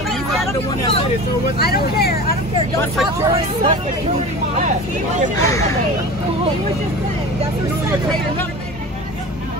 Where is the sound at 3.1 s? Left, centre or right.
Centre.